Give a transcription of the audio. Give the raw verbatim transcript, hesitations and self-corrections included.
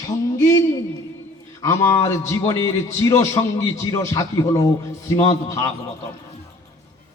সঙ্গীন, আমার জীবনের চিরসঙ্গী চিরসাথী হলো শ্রীমদ্ ভাগবতম।